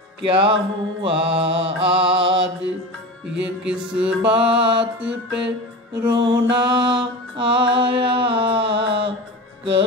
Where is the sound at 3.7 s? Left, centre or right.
Centre.